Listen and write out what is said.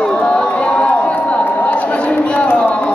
Первое место. Давайте.